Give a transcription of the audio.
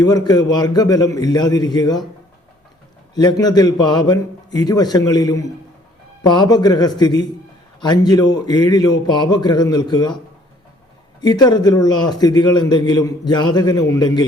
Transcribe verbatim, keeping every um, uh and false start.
ഇവർക്ക് വർഗബലം ഇല്ലാതിരിക്കുക, ലഗ്നത്തിൽ പാപൻ, ഇരുവശങ്ങളിലും പാപഗ്രഹസ്ഥിതി, അഞ്ചിലോ ഏഴിലോ പാപഗ്രഹം നിൽക്കുക, ഇത്തരത്തിലുള്ള സ്ഥിതികൾ എന്തെങ്കിലും ജാതകന് ഉണ്ടെങ്കിൽ.